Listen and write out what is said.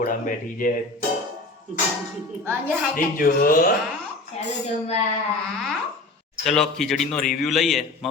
બેઠી છે. દીજો. ચાલો જમવા. ચલો, ખીચડીનો રિવ્યુ લઈએ.